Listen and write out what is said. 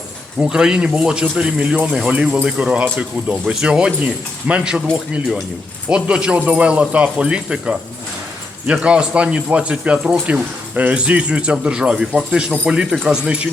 В Україні було 4 мільйони голів великої рогатої худоби. Сьогодні менше 2 мільйонів. От до чого довела та політика, яка останні 25 років здійснюється в державі. Фактично політика знищення.